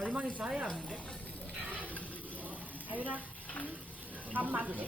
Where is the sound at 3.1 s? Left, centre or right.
Left.